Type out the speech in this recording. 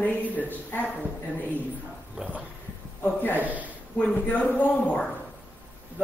Eve, it's Apple and Eve. Okay, when you go to Walmart,